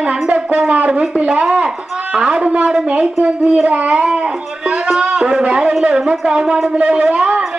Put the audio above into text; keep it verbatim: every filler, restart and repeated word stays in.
அந்த கோனார் வீட்டுல ஆடு மாடு மேய்த்து வந்தீர, ஒரு வேலையில உமக்கு அவமானம் இல்லையா?